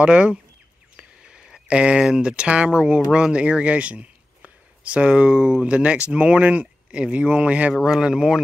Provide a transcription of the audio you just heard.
Auto, and the timer will run the irrigation. So the next morning, if you only have it running in the morning,